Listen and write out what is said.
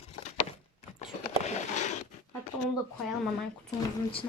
Hatta onu da koyalım hemen kutumuzun içine.